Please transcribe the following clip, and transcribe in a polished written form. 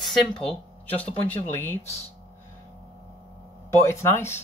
Simple, just a bunch of leaves, but it's nice.